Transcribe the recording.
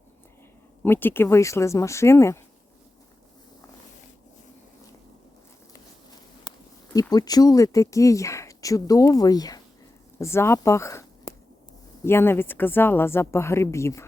Ми тільки вийшли з машини і почули такий чудовий запах, я навіть сказала, запах грибів.